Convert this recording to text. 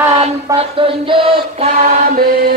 Petunjuk kami.